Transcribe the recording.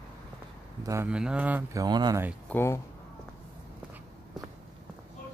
그 다음에는 병원 하나 있고.